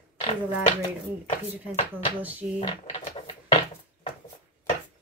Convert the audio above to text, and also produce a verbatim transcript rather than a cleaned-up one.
Please elaborate. Page of Pentacles, will she...